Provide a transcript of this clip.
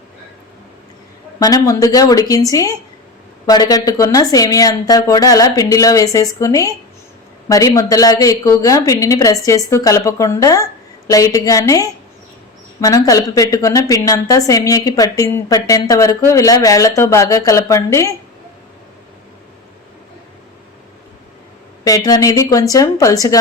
మనం ముందుగా ఉడికించి వడకట్టుకున్న సేమియా అంతా కూడా అలా పిండిలో వేసేసుకుని మరీ ముద్దలాగా ఎక్కువగా పిండిని ప్రెస్ చేస్తూ కలపకుండా లైట్గానే మనం కలిపి పెట్టుకున్న పిండి అంతా సేమియాకి పట్టేంత వరకు ఇలా వేళ్లతో బాగా కలపండి. బెటర్ అనేది కొంచెం పలుచగా.